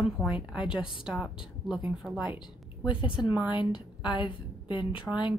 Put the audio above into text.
Some point, I just stopped looking for light. With this in mind, I've been trying